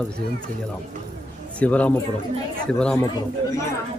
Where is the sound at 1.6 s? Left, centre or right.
Centre.